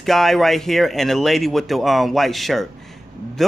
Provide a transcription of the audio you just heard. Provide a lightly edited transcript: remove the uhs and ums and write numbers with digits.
Guy right here and the lady with the white shirt.